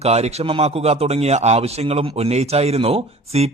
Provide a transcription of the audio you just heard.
കാര്യക്ഷമമാക്കുക തുടങ്ങിയ ആവശ്യങ്ങളും ഉന്നയിച്ചായിരുന്നു.